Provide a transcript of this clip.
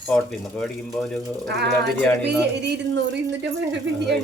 ഹോട്ടലിൽ നിന്നൊക്കെ മേടിക്കുമ്പോൾ ഒരു കിലോ ബിരിയാണി 200 250 ബിരിയാണി.